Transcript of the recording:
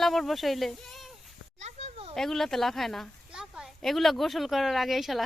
পড়বো শৈলে। এগুলাতে লাফায় না, এগুলা গোসল করার আগে এসে।